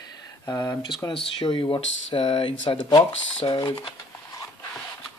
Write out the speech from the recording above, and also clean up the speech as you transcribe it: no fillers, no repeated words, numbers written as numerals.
I'm just going to show you what's inside the box. So